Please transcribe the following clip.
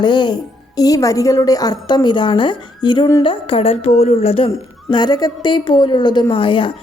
ഈ വരികളുടെ അർത്ഥം ഇതാണ്: ഇരുണ്ട കടൽ പോലുള്ളതും നരകത്തെ പോലുള്ളതുമായ.